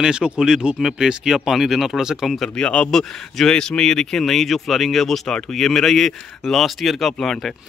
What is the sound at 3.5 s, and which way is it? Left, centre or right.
Speech, centre.